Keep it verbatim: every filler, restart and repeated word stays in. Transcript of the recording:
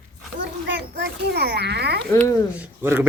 ఊరికి పెట్టుకొని తినాలా? ఊరికి.